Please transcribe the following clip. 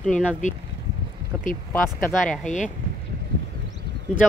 इतनी नजदीक कति पास का जा रहा है ये।